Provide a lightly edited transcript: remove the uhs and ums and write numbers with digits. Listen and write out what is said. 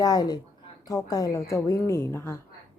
ได้เลย เข้าใกล้เราจะวิ่งหนีนะคะ